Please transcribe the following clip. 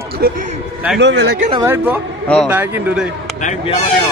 কোনো বেলেগকে নাভাবিব। নাই কিন্তু দেই। তাইক বিয়া পাতিব।